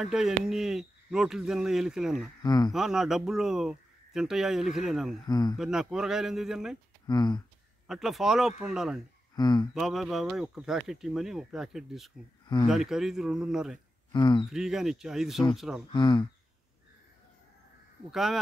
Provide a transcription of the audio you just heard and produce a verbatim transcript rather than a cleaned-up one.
అంటే ఎన్ని నోట్లు తిన్న ఎలికలన్నా, నా డబ్బులు తింటాయా ఎలికలేనన్నా, మరి నా కూరగాయలు ఎందుకు తిన్నాయి? అట్లా ఫాలో అప్ ఉండాలండి. బాబాయ్ బాబాయ్ ఒక్క ప్యాకెట్ ఇమ్మని ఒక ప్యాకెట్ తీసుకున్నాం. దాని ఖరీదు రెండున్నరే, ఫ్రీగానే ఇచ్చా ఐదు సంవత్సరాలు. ఒక ఆమె.